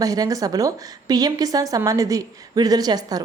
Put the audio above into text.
బహిరంగ సభలో పీఎం కిసాన్ సమ్మాన్ నిధి విడుదల చేస్తారు.